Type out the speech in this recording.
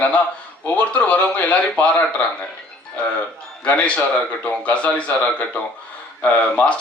என்னன்னா ஒவ்வொருத்தரும் வரவங்க எல்லாரையும் பாராட்டுறாங்க. கணேஷ் சாரா இருக்கட்டும், கசாலி சாரா இருக்கட்டும், மாஸ்டர்.